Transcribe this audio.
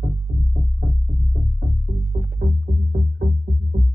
(no speech)